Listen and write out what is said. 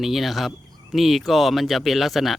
นี้นะครับ นี่ก็มันจะเป็นลักษณะ